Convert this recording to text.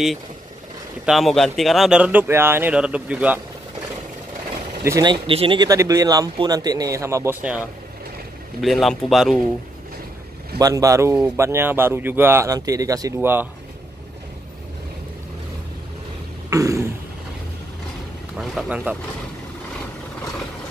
Kita mau ganti karena udah redup ya, ini udah redup juga. Di sini kita dibeliin lampu nanti nih sama bosnya. Dibeliin lampu baru, ban baru, bannya baru juga nanti dikasih dua. Mantap, mantap.